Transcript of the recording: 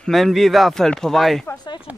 Men vi er i hvert fald på vej.